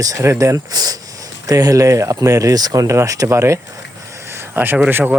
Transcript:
ছেড়ে দেন, তাহলে আপনার রিচ কন্টেন্ট আসতে পারে। আশা করি সকল।